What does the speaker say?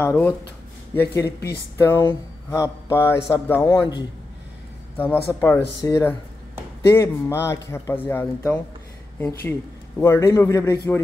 Garoto. E aquele pistão, rapaz, sabe da onde? Da nossa parceira Temac, rapaziada. Então, eu guardei meu virabrequim.